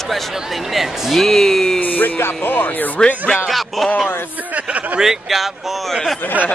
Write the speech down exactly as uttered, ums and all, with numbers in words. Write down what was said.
Scratching up their necks. Yeah. Rick got bars. Rick got, Rick got bars. Rick got bars.